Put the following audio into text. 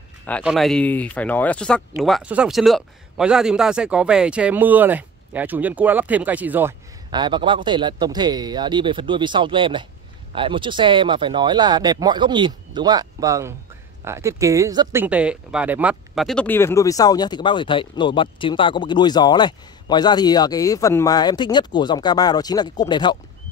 Đấy, con này thì phải nói là xuất sắc đúng không ạ? Xuất sắc và chất lượng. Ngoài ra thì chúng ta sẽ có về che mưa này. Đấy, chủ nhân cũ đã lắp thêm các anh chị rồi. Đấy, và các bác có thể là tổng thể đi về phần đuôi phía sau cho em này. Đấy, một chiếc xe mà phải nói là đẹp mọi góc nhìn đúng không ạ? Vâng. Đấy, thiết kế rất tinh tế và đẹp mắt. Và tiếp tục đi về phần đuôi phía sau nhé, thì các bác có thể thấy nổi bật thì chúng ta có một cái đuôi gió này. Ngoài ra thì cái phần mà em thích nhất của dòng K3 đó chính là cái cụm đèn hậu.